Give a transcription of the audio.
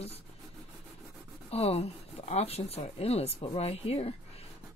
Oh, the options are endless, but right here,